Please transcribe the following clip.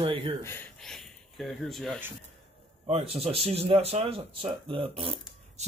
Right here. Okay, here's the action. All right, since I seasoned that size, I set the.